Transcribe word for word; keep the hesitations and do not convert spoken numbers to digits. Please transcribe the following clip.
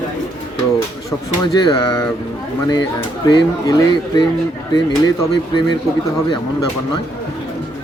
তো সবসময় যে আহ, মানে আহ, প্রেম এলে প্রেম প্রেম এলে তবে প্রেমের কবিতা হবে এমন ব্যাপার নয়।